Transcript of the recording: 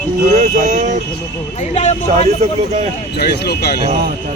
पुरे सर, 40 लोक आहे. 40 लोक आले.